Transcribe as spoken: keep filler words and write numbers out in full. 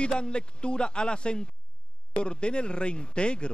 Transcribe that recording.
Dan lectura a la sentencia, ordena el reintegro.